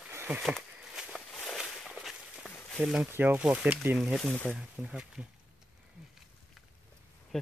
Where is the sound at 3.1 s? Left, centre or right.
Right.